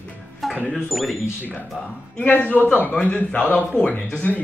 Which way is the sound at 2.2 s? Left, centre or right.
Left.